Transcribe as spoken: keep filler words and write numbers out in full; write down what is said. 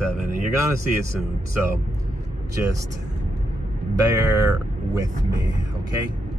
And you're gonna see it soon. So just bear with me, okay?